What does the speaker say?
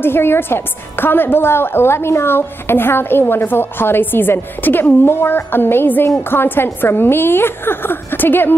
To hear your tips. Comment below, let me know, and have a wonderful holiday season. To get more amazing content from me, to get